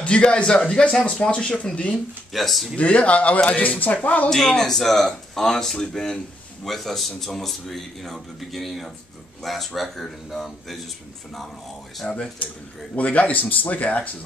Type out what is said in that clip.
Do you guys have a sponsorship from Dean? Yes. Do you? I just, it's like, wow. Those Dean has honestly been with us since almost the beginning of the last record, and they've just been phenomenal always. Have they? They've been great. Well, they got you some slick axes.